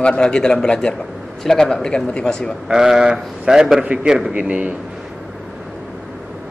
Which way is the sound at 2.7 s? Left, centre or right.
Centre.